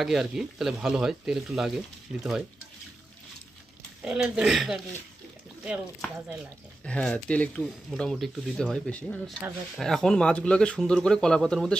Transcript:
লাগে আর কি, তাহলে ভালো হয়। তেল একটু লাগে দিতে হয়, তেলের তেল ভাজায় লাগে। হ্যাঁ, তেল একটু মোটামুটি একটু দিতে হয় বেশি। এখন মাছগুলোকে সুন্দর করে কলা পাতার মধ্যে।